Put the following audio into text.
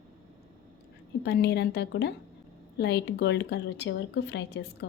ఈ పన్నీర్ అంతా కూడా light gold colour వచ్చే వరకు ఫ్రై చేసుకోవాలి.